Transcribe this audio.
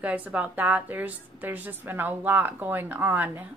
Guys about that. There's just been a lot going on.